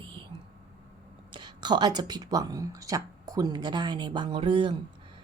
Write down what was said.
เขาอาจจะผิดหวังจากคุณก็ได้ในบางเรื่อง